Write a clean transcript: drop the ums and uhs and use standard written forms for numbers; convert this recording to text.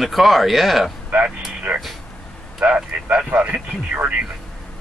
The car, yeah. That's sick. That's not insecurity.